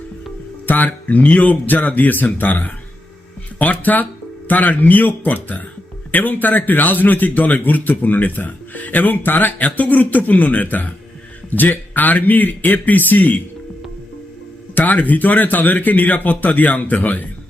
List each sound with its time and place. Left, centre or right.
0.7 s a man's voice: left
14.8 s a man's voice: left